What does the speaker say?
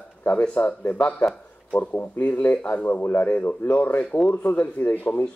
Cabeza de Vaca por cumplirle a Nuevo Laredo. Los recursos del fideicomiso.